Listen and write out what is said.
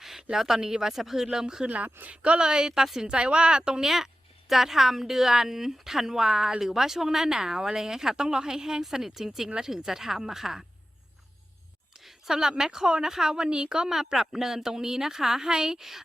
แล้วตอนนี้วัชพืชเริ่มขึ้นแล้ว ก็เลยตัดสินใจว่าตรงเนี้ยจะทำเดือนธันวาหรือว่าช่วงหน้าหนาวอะไรเงี้ยค่ะ ต้องรอให้แห้งสนิทจริง ๆ แล้วถึงจะทำอะค่ะ สำหรับแมคโครนะคะ วันนี้ก็มาปรับเนินตรงนี้นะคะ ให้